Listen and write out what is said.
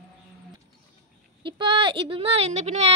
ഇപ്പോൾ ഇതെന്ന് പറയുന്നത് പിന്നെ.